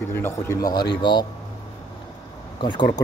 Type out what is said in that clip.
دايرين اخوتي المغاربة؟ كنشكر.